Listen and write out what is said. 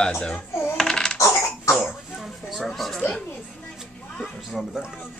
Though. 4. So I pops there. There's a zombie there.